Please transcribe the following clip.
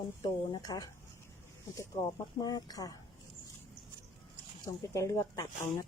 ต้นโตนะคะ มันจะกรอบมากๆค่ะ ตรงก็จะเลือกตัดเอานะ